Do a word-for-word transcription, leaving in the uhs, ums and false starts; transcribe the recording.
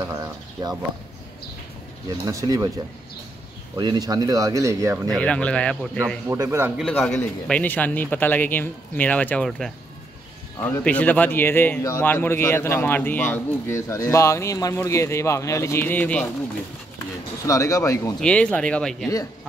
हाँ, क्या बात, ये नस्ली बच्चा है और ये निशानी लगा के ले गया अपने। भाई रंग लगाया पोटे पे। पोटे पे रंग ही लगा के ले गया। भाई निशानी पता लगे कि मेरा बच्चा उड़ रहा है। आगे पिछली दफा दिए थे, मार मुड़ गया, तूने मार दिए। भाग भूग गए सारे। भाग नहीं, मर मुड़ गए थे, भागने वाली चीज़ नहीं थी। भाग भूग गए। ये तो सलारे का भाई कौन सा? ये सलारे का भाई है। ये?